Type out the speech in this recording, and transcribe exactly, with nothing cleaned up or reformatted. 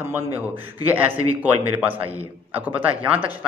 संबंध में हो, क्योंकि ऐसे भी कॉल मेरे पास आई है। आपको पता है यहाँ तक।